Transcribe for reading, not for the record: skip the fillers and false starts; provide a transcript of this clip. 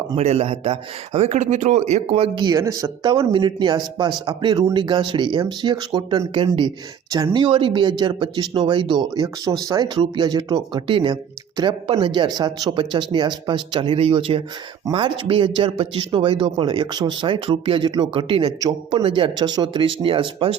મળેલા હતા. હવે ખેડૂત મિત્રો, 1 વાગ્યે અને 57 મિનિટની આસપાસ આપણી રૂની ગાંસડી MCX cotton candy જાન્યુઆરી 2025નો વાયદો 160 રૂપિયા જેટલો ઘટીને 53,750ની આસપાસ ચાલી રહ્યો છે. માર્ચ 2025નો વાયદો પણ 160 રૂપિયા જેટલો ઘટીને 54,630ની આસપાસ.